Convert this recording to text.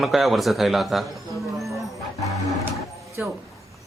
કયા વર્ષે થયેલા હતા? 14.